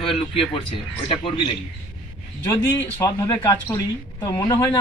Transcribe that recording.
লুকিয়ে পড়ছে, ওইটা করবি নাকি? যদি সৎভাবে কাজ করি তো মনে হয় না।